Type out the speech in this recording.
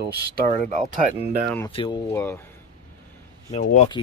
Started. I'll tighten them down with the old Milwaukee.